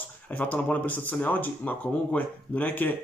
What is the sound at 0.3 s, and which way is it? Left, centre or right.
Speech, left.